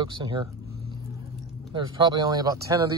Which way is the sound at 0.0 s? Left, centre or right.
Centre.